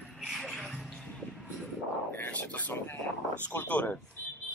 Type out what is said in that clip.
Nie wiem, czy to są skulptury.